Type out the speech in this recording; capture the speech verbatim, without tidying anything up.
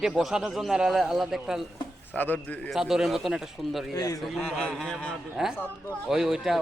বসানোর জন্য আলাদা আলাদা একটা চাদর দিয়ে- চাদরের মতন একটা সুন্দর ইয়ে আছে। হ্যাঁ, ওই ওইটা।